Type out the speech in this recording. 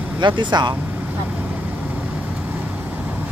รอบที่สอง